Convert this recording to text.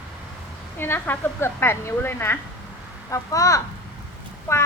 นี่นะคะเกือบเกือบ8 นิ้วเลยนะ แล้วก็ ความ